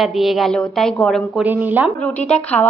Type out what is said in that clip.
দিয়ে গেল, তাই গরম করে নিলাম। রুটিটা খাওয়া।